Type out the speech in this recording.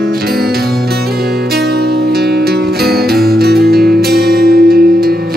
(no speech)